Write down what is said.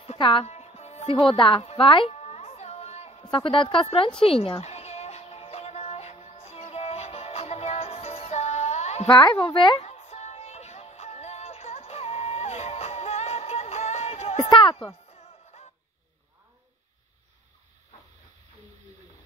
Ficar, se rodar, vai? Só cuidado com as plantinhas. Vai, vamos ver? Estátua.